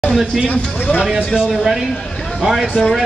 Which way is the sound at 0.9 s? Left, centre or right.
Left.